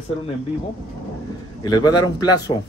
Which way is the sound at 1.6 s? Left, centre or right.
Centre.